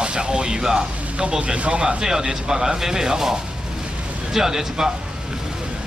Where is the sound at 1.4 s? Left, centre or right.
Right.